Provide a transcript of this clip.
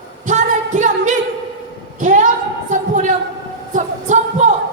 탄핵 기각 및 계엄 선포.